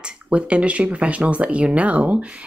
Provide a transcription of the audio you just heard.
With industry professionals that you know.